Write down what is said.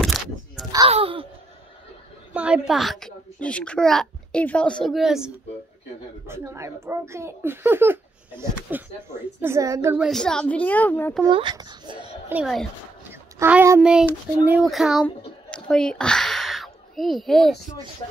Oh, my back just cracked. It felt so good. I broke it. That's a good way to start a video. I'm not gonna lie. Anyway, I have made a new account for you. Hey.